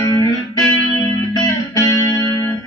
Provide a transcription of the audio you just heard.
(no speech)